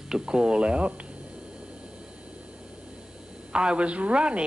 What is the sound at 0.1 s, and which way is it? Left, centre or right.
Speech, centre.